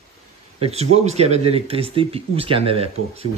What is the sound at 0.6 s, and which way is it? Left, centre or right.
Speech, right.